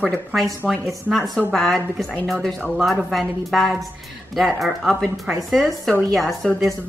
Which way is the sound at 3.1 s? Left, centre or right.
Centre.